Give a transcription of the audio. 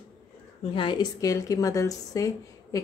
यहाँ स्केल की मदद से एक।